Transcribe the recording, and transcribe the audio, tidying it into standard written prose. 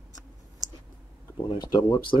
Couple of nice double ups there.